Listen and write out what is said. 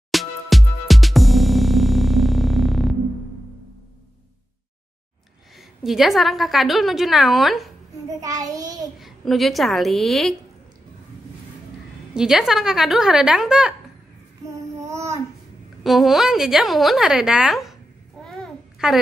Jija sareng Kakadul nuju naon? Nuju calik. Nuju calik. Jija sareng Kakadul hareudang teu? Muhun. Muhun, Jija muhun hareudang.